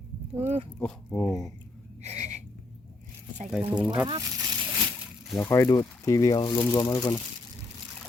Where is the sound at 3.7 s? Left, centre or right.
Centre.